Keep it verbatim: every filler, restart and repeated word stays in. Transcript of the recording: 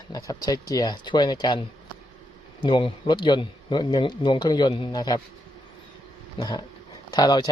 นะครับ ใช้เกียร์ช่วยในการ หน่วงรถยนต์หน่วงหน่วงเครื่องยนต์นะครับ นะฮะถ้าเราใช้